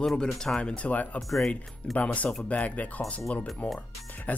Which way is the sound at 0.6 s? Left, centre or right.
Left.